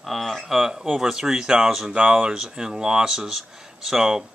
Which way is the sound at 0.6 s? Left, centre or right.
Centre.